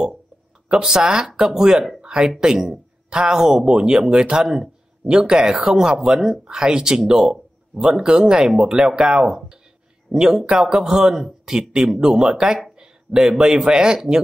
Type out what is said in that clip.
Cấp xã, cấp huyện hay tỉnh tha hồ bổ nhiệm người thân, những kẻ không học vấn hay trình độ vẫn cứ ngày một leo cao. Những cao cấp hơn thì tìm đủ mọi cách để bày vẽ những.